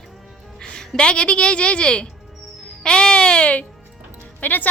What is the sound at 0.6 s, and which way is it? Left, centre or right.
A woman's voice, centre.